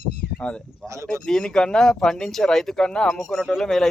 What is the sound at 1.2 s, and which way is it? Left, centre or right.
Speech, centre.